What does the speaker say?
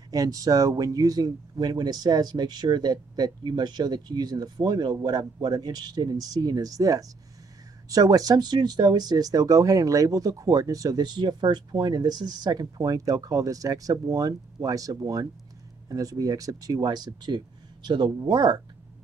And so when it says make sure that you must show that you're using the formula, what I'm interested in seeing is this. So what some students do is this, they'll go ahead and label the coordinates. So this is your first point and this is the second point. They'll call this x sub 1, y sub 1, and this will be x sub 2, y sub 2. So the work